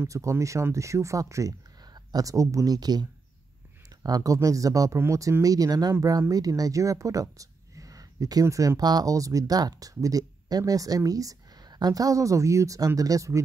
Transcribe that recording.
To commission the shoe factory at Ogbunike. Our government is about promoting made in Anambra, made in Nigeria products. You came to empower us with that, with the MSMEs and thousands of youths and the less